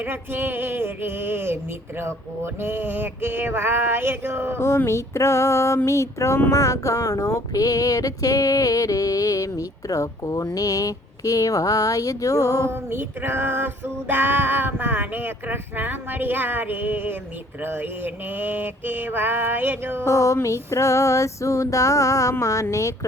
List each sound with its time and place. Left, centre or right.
0.0 s music: right
4.9 s music: left
12.9 s music: right
20.1 s female singing: left